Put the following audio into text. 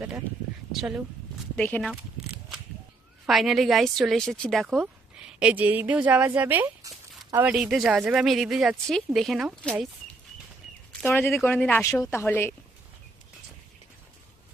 চলো দেখে নাও। Finally guys চলে এসেছি। দেখো এই যে এদিক দিয়েও যাওয়া যাবে, আবার এদিক দিয়ে যাওয়া যাবে। আমি এদিক দিয়ে যাচ্ছি, দেখে নাও গাইস। তোমরা যদি কোনোদিন আসো তাহলে।